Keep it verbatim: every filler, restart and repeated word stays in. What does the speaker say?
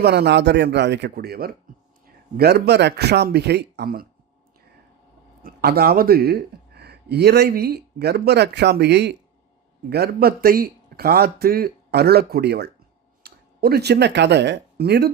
வனநாதர் என்று அழைக்கக்கூடியவர் கர்ப்ப ரக்ஷாம்பிகை அம்மன். அதாவது இறைவி கர்ப்பரக்ஷாம்பிகை கர்ப்பத்தை காத்து அருளக்கூடியவள். ஒரு சின்ன கதை. நிரு.